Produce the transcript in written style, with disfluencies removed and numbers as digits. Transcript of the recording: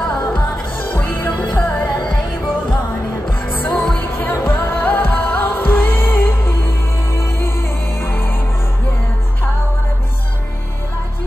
We don't put a label on it, so we can run free. Yeah, I wanna be free like you.